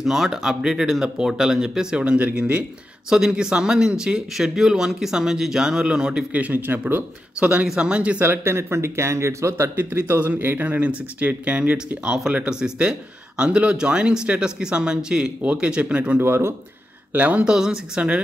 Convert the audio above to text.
Not updated in the portal అని చెప్పేసి ఇవ్వడం జరిగింది. సో దీనికి సంబంధించి షెడ్యూల్ 1కి సంబంధించి జనవరిలో నోటిఫికేషన్ ఇచ్చినప్పుడు, సో దానికి సంబంధించి సెలెక్ట్ అయినటువంటి క్యాండిడేట్స్లో 33,868 క్యాండిడేట్స్కి ఆఫర్ లెటర్స్ ఇస్తే, అందులో జాయినింగ్ స్టేటస్కి సంబంధించి ఓకే చెప్పినటువంటి వారు 11,600.